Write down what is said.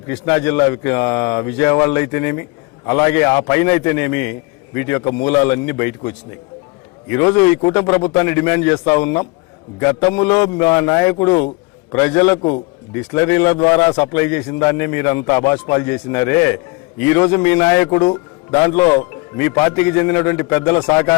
కృష్ణా జిల్లా విజయవాడలో అయితేనేమి, అలాగే ఆ పైన అయితేనేమి వీటి యొక్క మూలాలన్నీ బయటకు వచ్చినాయి. ఈరోజు ఈ కూటమి ప్రభుత్వాన్ని డిమాండ్ చేస్తూ ఉన్నాం. గతములో మా నాయకుడు ప్రజలకు డిస్టిలరీల ద్వారా సప్లై చేసిన దాన్ని మీరు అంత అబాష్పాలు చేసినారే, ఈరోజు మీ నాయకుడు దాంట్లో మీ పార్టీకి చెందినటువంటి పెద్దల సహకారం.